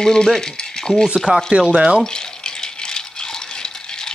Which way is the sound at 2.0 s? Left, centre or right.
Centre.